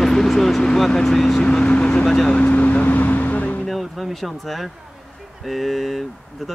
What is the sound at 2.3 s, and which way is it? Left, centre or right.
Vehicle, left.